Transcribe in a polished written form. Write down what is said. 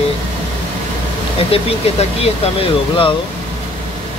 Este pin que está aquí está medio doblado.